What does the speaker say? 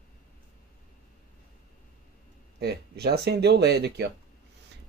É, já acendeu o LED aqui, ó.